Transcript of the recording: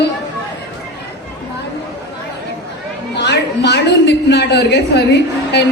ಮಾಡು ನಿಪ್ನಾಡ್ ಅವ್ರಿಗೆ, ಸಾರಿ. ಅಂಡ್.